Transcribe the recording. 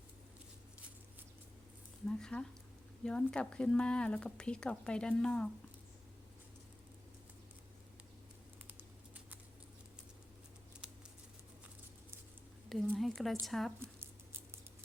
นะคะ ย้อนกลับขึ้นมาแล้วก็พลิกออกไปด้านนอก ดึงให้กระชับ